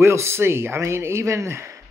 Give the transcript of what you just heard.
We'll see. I mean, even